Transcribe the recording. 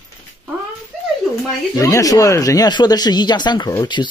啊，这个有吗？人家说的是一家三口去。